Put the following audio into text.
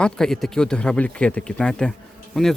І такі от грабельки, такі, знаєте, вони.